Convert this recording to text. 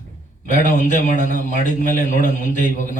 ಬೇಡ, ಒಂದೇ ಮಾಡೋಣ, ಮಾಡಿದ ಮೇಲೆ ನೋಡೋಣ ಮುಂದೆ. ಇವಾಗ.